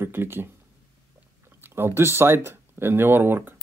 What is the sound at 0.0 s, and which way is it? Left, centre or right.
Speech, right.